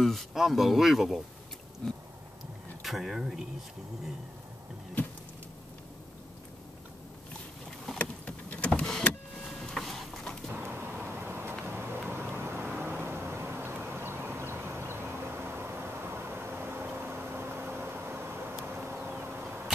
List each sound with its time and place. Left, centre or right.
0.0 s speech: centre
2.8 s speech: centre
8.0 s power windows: centre
9.7 s printer: centre
10.5 s vehicle: right